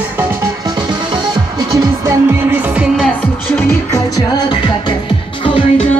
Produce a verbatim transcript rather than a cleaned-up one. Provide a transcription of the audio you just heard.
İkimizden birisine suçu yıkacak kader. Kolay da.